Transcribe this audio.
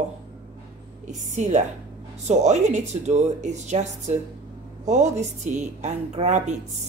a sealer. So all you need to do is just to hold this tea and grab it.